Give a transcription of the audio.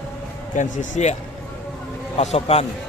Ikan sisiak pasokan.